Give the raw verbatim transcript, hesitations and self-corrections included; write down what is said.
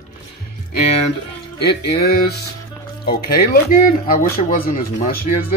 And it is okay looking. I wish it wasn't as mushy as this.